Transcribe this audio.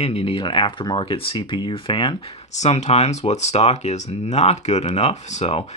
And you need an aftermarket CPU fan. Sometimes what's stock is not good enough, so